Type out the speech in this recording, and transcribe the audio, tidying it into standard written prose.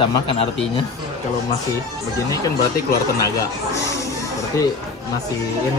Makan artinya kalau masih begini kan berarti keluar tenaga. Berarti masih ini.